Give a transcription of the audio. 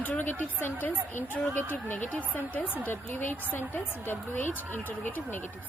Interrogative sentence, interrogative negative sentence, WH sentence, WH interrogative negative.